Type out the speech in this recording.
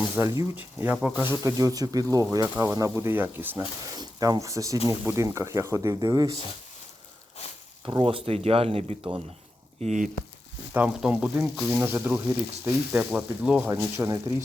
Зальють, я покажу тоді оцю підлогу, яка вона буде якісна. Там в сусідніх будинках я ходив, дивився. Просто ідеальний бетон. І там в тому будинку він уже другий рік стоїть, тепла підлога, нічого не тріснуто.